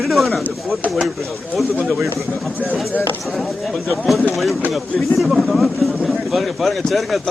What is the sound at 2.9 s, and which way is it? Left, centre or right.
Speech, left.